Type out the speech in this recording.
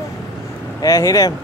Yeah, hit him.